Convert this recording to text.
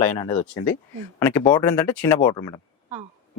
Line అనేది వచ్చింది. మనకి బార్డర్ ఏంటంటే చిన్న బార్డర్ మేడం.